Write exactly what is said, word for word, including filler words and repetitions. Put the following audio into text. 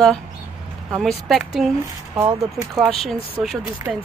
I'm respecting all the precautions, social distancing.